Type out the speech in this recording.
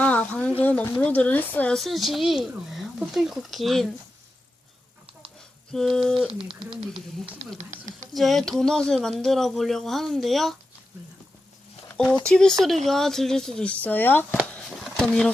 방금 업로드를 했어요. 스시 포핑쿠킨. 이제 도넛을 만들어 보려고 하는데요. TV 소리가 들릴 수도 있어요. 일단 이렇게.